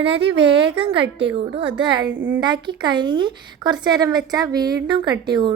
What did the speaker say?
അരി വേഗം കട്ടി കൂടും. അത് ഉണ്ടാക്കി കഴിഞ്ഞ് കുറച്ച് നേരം വെച്ചാൽ വീണ്ടും കട്ടി കൂടും.